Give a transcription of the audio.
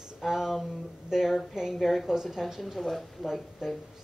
They're paying very close attention to what, like, they've